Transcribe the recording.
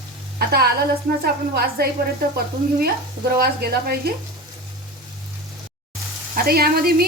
आता आलं लसणाचा आपण वास जाईपर्यंत परतून घेऊया, उग्र वास गेला पाहिजे. आता यामध्ये मी